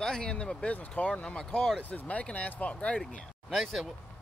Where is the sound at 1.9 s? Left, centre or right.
Left.